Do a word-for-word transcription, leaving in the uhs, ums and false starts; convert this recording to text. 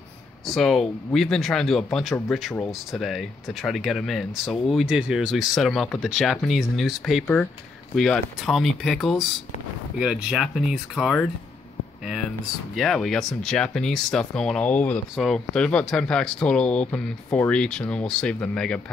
So we've been trying to do a bunch of rituals today to try to get them in. So what we did here is we set them up with the Japanese newspaper. We got Tommy Pickles. We got a Japanese card. And yeah, we got some Japanese stuff going all over the... So there's about ten packs total, open four each, and then we'll save the mega pack.